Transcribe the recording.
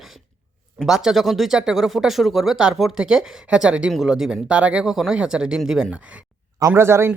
বাচ্চা যখন 2-4টা করে ফোটা শুরু করবে তারপর থেকে হ্যাচারে ডিমগুলো দিবেন, তার আগে কখনোই হ্যাচারে ডিম দিবেন না। আমরা যারা।